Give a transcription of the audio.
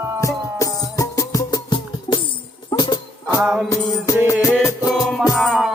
আমি যে তোমার।